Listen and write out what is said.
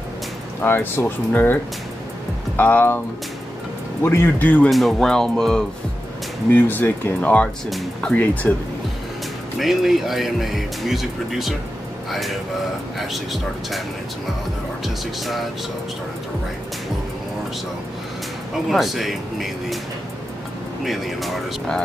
All right, Social Nerd. What do you do in the realm of music and arts and creativity? Mainly, I am a music producer. I have actually started tapping into my other artistic side, so I'm starting to write a little bit more. So I'm going to say mainly an artist. All